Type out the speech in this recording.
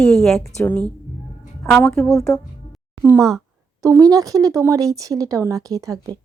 এই একজনই। আমাকে বলতো, মা তুমি না খেলে তোমার এই ছেলেটাও না খেয়ে থাকবে।